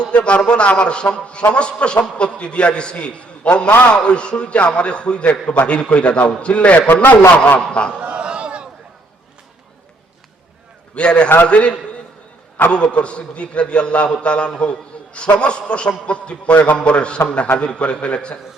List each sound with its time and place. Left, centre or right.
0.1 s a man's voice: left
6.7 s a man's voice: left
7.9 s a sound: right
10.9 s a man's voice: left